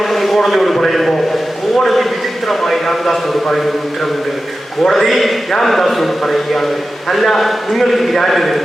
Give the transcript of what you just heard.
കോടതിയോട് പറയുമ്പോൾ കോടതി വിചിത്രമായി രാംദാസിനോട് പറയുന്ന ഒരു ഉത്തരവുണ്ട്. കോടതി രാംദാസിനോട് പറയുകയാണ്, അല്ല, നിങ്ങൾക്ക് ഗ്രാന്റ്.